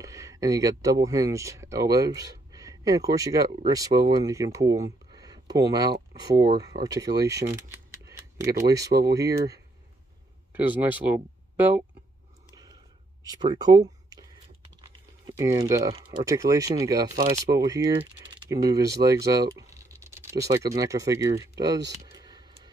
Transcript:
And you got double hinged elbows. And of course you got wrist swivel, and you can pull them out for articulation. You got a waist swivel here. There's a nice little belt. It's pretty cool. And articulation, you got a thigh swivel here. You can move his legs out just like a NECA figure does.